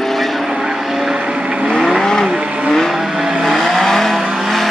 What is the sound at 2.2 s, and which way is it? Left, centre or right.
Vehicle, right.